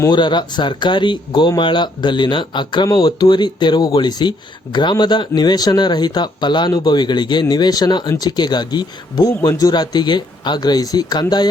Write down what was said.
3ರ ಸರ್ಕಾರಿ ಗೋಮಾಳದಲ್ಲಿನ ಅಕ್ರಮ ಒತ್ತುವರಿ ತೆರವುಗೊಳಿಸಿ ಗ್ರಾಮದ ನಿವೇಶನ ರಹಿತ ಫಲಾನುಭವಿಗಳಿಗೆ ನಿವೇಶನ ಹಂಚಿಕೆಗಾಗಿ ಭೂ ಮಂಜೂರಾತಿಗೆ ಆಗ್ರಹಿಸಿ ಕಂದಾಯ.